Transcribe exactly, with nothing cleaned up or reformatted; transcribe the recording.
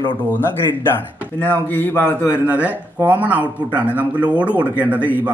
പോകുന്ന ഗ്രിഡാണ്. പിന്നെ നമുക്ക് ഈ ഭാഗത്ത് വരുന്നത് കോമൺ ഔട്ട്പുട്ടാണ്. നമുക്ക് ലോഡ് കൊടുക്കേണ്ടത് ഈ.